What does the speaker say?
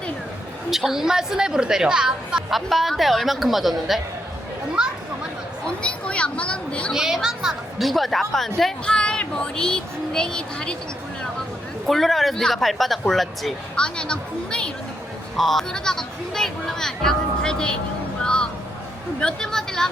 정말 스냅으로 때려. 아빠한테 얼만큼 맞았는데? 엄마한테 더 많이 맞았어. 언니는 거의 안 맞았는데 내가 얘만 맞았어. 누구한테? 아빠한테? 팔, 머리, 궁뎅이, 다리 중에 고르라고 하거든. 골르라 그래서 네가 발바닥 골랐지. 아니야, 난 궁뎅이 이런 데 골랐지. 아. 그러다가 궁뎅이 고르면 야, 그럼 잘 돼 이러는 거야. 그럼 몇 대 맞을래?